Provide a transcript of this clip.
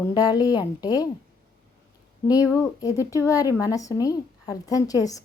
ఉండాలి అంటే నీవు ఎదుటివారి మనసుని అర్థం చేసుకో.